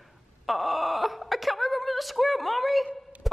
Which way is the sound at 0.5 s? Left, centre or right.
Centre.